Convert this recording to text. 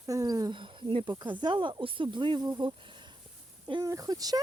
не показала особливого. Хоча.